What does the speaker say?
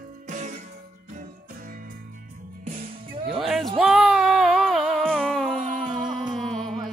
As one.